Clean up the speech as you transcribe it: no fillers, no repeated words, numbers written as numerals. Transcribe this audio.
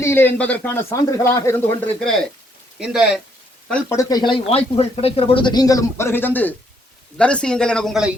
என்பதற்கான சான்றுகளாக இருந்து கொண்டிருக்கிற இந்த கல் படுக்கைகளை வாய்ப்புகள் கிடைக்கிற பொழுது நீங்களும் வருகை தந்து தரிசியுங்கள் என உங்களை.